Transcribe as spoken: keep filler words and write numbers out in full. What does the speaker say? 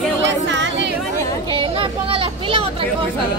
Le sale. Que no se ponga las pilas otra cosa.